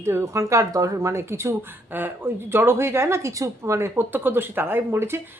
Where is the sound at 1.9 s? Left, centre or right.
Right.